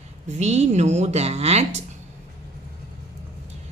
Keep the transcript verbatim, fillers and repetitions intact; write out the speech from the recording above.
We know that.